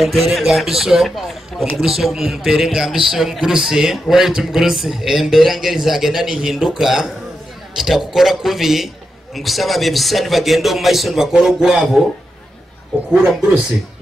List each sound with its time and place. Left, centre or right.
0.0 s a man's voice: centre
13.1 s a man's voice: centre